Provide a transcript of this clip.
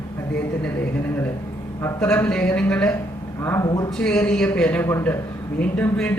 അദ്ദേഹത്തിന്റെ ലേഖനങ്ങൾ. അത്തരം ലേഖനങ്ങളെ ആ മൂർച്ചയേറിയ പേന കൊണ്ട് വീണ്ടും വീണ്ടും.